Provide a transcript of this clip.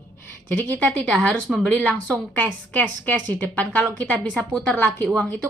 Jadi kita tidak harus membeli langsung cash, cash, cash di depan. Kalau kita bisa putar lagi uang itu.